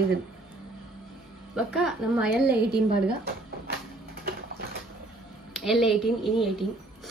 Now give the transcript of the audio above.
ಬೊಕ್ಕ ನಮ್ಮ ಎಲ್ಲ 18 ಬಾಡ್ಗ, ಎಲ್ಲ 18 ಇನಿ 18.